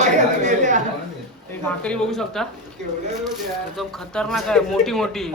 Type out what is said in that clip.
भाकरी बघू शकता, एकदम खतरनाक आहे, मोठी मोठी.